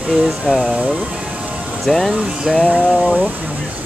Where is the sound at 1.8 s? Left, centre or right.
Centre.